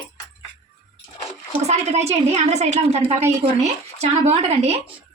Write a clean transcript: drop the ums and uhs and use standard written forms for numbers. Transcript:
ఒకసారి ఇట్లా ట్రై చేయండి. ఆంధ్ర సైడ్ ఇట్లా ఉంటారు తలకాయ ఈ కూరని, చాలా బాగుంటుందండి.